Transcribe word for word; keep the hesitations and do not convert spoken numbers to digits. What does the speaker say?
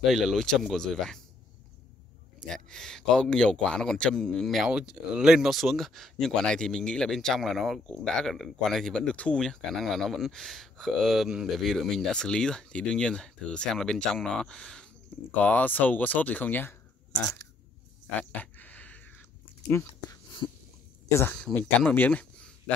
Đây là lối châm của ruồi vàng. Đấy. Có nhiều quả nó còn châm méo lên méo xuống cơ. Nhưng quả này thì mình nghĩ là bên trong là nó cũng đã, quả này thì vẫn được thu nhá, khả năng là nó vẫn, bởi vì đội mình đã xử lý rồi thì đương nhiên rồi, thử xem là bên trong nó có sâu có xốp gì không nhá. À. Đấy, đấy. Ừ. Bây giờ mình cắn một miếng này. Đây.